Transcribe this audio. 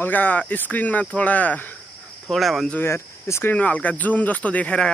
हल्का स्क्रिनमा थोडा थोडा भन्छु यार, स्क्रिनमा हल्का जुम जस्तो देखाइरहेको।